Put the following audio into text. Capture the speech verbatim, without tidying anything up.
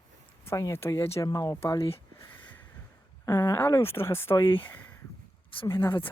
Fajnie to jedzie, mało pali, ale już trochę stoi. W sumie nawet.